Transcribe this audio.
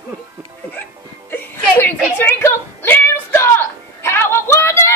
Twinkle, twinkle, little star, how I wonder.